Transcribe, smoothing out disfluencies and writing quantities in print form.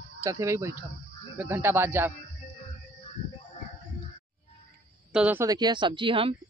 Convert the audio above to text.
चलते भाई बैठब, 1 घंटा बाद जाब। तो दोस्तों देखिए सब्जी हम।